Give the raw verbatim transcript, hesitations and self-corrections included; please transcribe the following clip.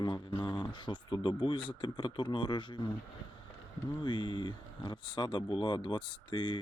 На шосту добу із-за температурного режиму. Ну і розсада була двадцять.